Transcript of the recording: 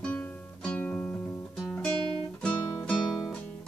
(no speech)